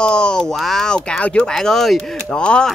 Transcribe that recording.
Wow, cao chưa bạn ơi. Đó.